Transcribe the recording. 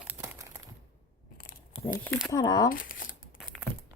네, 휘파람.